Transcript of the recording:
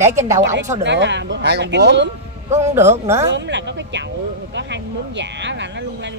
Để trên đầu ổng sao được? Hai con bướm. Cũng không được nữa. Bướm là có cái chậu, có hai con bướm giả là nó lung lay.